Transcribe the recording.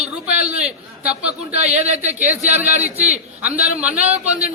రూపాయలని తప్పకుండా ఏదైతే కేసీఆర్ గారు ఇచ్చి అందరూ మన్నన పొంది.